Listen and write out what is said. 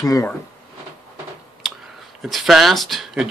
More. It's fast, it